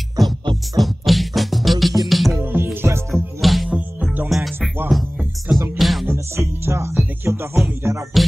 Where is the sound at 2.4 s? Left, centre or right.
Right.